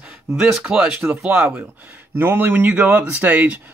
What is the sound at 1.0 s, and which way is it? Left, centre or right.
Speech, right.